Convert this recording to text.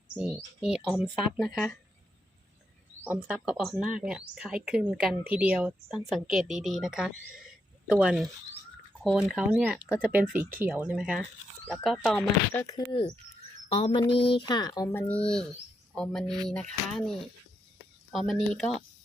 นี่ออมทรัพย์นะคะ ออมทรัพย์กับออมนาคเนี่ยคล้ายคลึงกันทีเดียวต้องสังเกตดีๆนะคะ ส่วน โคนเขาเนี่ยก็จะเป็นสีเขียวใช่ไหมคะ แล้วก็ต่อมาก็คือ ออมมณีค่ะออมมณี ออมมณีนะคะนี่ ออมมณีก็